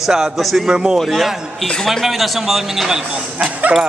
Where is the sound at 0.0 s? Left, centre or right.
Centre.